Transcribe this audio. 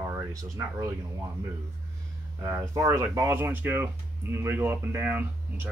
already, so it's not really going to want to move. As far as like ball joints go, you can wiggle up and down, which